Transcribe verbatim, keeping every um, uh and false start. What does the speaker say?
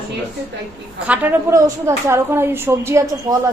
খাটের ওপরে ওষুধ আছে, আর ওখানে ওই সবজি আছে, ফল আছে।